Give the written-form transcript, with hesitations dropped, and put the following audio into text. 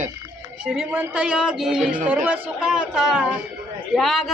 श्रीमंत योगी सर्व सुखाचा या.